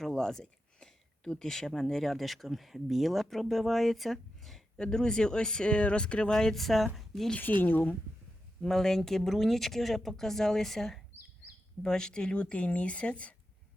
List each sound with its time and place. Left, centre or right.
0.0 s speech: centre
7.3 s speech: left
8.6 s speech: centre